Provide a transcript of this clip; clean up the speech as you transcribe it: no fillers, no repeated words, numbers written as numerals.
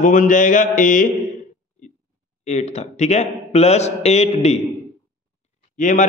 वो बन जाएगा a 8 था, ठीक है, प्लस 8d। ये हमारे।